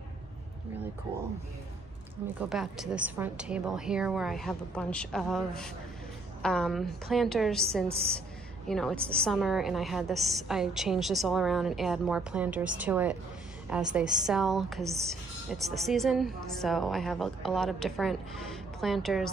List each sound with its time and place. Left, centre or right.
2.2 s a woman's voice: centre